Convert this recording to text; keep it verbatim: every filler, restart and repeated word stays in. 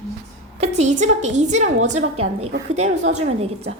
그치, is밖에, is랑 was밖에 안 돼. 이거 그대로 써주면 되겠죠.